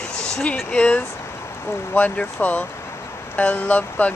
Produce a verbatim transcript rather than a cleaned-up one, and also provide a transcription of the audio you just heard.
She is wonderful. I love Bugs.